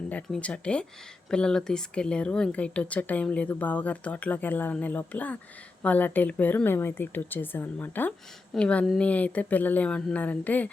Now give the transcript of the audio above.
అటు నుంచి అటే పిల్లలు తీసుకెళ్ళారు. ఇంకా ఇటు వచ్చే టైం లేదు, బావగారు తోటలోకి వెళ్ళాలనే లోపల వాళ్ళు అటు వెళ్ళిపోయారు. మేమైతే ఇటు వచ్చేసాం అనమాట. ఇవన్నీ అయితే పిల్లలు ఏమంటున్నారంటే,